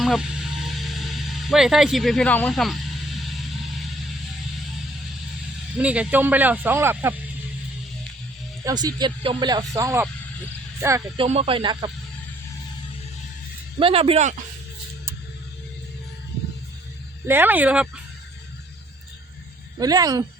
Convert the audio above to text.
ครับ บ่ได้ถ่ายคลิปให้พี่น้องเบิ่งซ้ำ มื้อนี้ก็จมไปแล้วสองรอบครับ LC7 จมไปแล้วสองรอบ จ้าก็จมบ่ค่อยหนักครับ เบิ่งครับพี่น้อง แหลมาอีกแล้วครับ มื้อแลง